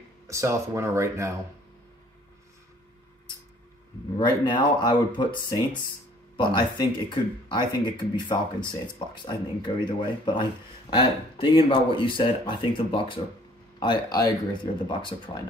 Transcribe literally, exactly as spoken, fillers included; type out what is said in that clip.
South winner right now? Right now, I would put Saints, but I think it could. I think it could be Falcons, Saints, Bucks. I think it could go either way. But I, I thinking about what you said, I think the Bucks are. I, I agree with you. The Bucks are probably